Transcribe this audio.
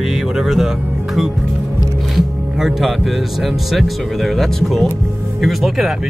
Whatever the coupe hardtop is, M6 over there. That's cool. He was looking at me.